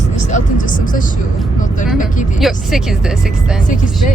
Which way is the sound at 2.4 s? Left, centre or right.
Centre.